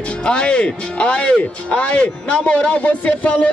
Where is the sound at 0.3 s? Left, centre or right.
Left.